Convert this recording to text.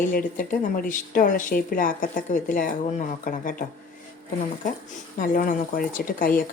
കയ്യിലെടുത്തിട്ട് നമ്മുടെ ഇഷ്ടമുള്ള ഷേപ്പിലാക്കത്തക്ക വിധത്തിലാകുമെന്ന് നോക്കണം കേട്ടോ. അപ്പം നമുക്ക് നല്ലോണം ഒന്ന് കുഴച്ചിട്ട് കൈയൊക്കെ.